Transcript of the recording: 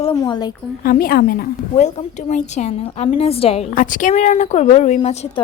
আসসালামু আলাইকুম, আমি Amena. Welcome to my channel Amena's diary. আজকে আমি রান্না করব রুই মাছের।